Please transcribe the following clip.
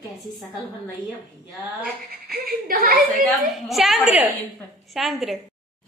कैसी शकल बन रही है भैया। शांत रहो, शांत रहो।